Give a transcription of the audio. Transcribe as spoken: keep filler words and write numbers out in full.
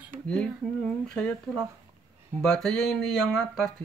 Ya, ini saya telah membaca ya ini yang atas.